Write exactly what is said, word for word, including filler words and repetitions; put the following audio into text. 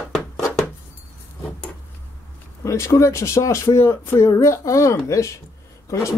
Well, it's good exercise for your for your arm, this, because it's